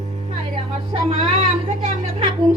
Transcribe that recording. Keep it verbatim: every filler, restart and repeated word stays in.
হায় রে আমার শ্যামা, আমি যে কেমনে থাকুম।